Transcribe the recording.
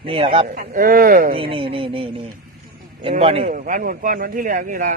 นี่แหละครับ เออ นี่ นี่ นี่ นี่ นี่ เห็นบ่นี่ เออ ฝันงวดก่อนวันที่แรกนี่ล่ะ